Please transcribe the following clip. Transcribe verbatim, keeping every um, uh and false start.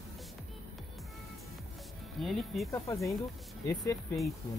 E ele fica fazendo esse efeito.